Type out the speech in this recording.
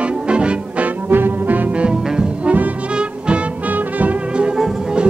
(no speech)